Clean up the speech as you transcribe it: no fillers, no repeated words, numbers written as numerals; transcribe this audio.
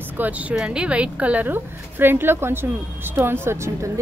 తీసుకోవచ్చు చూడండి, white colour, front లో కొంచెం స్టోన్స్ వచ్చి ఉంటుంది.